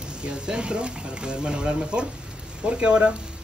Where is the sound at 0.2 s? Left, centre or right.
Right.